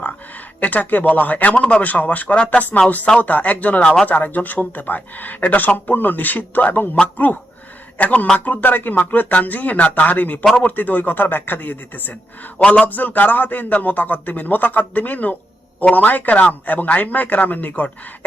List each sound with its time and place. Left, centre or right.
0.6 s speech: left
12.5 s a man's voice: centre
12.8 s speech: left